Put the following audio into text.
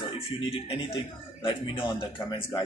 So if you needed anything, let me know in the comments, guys.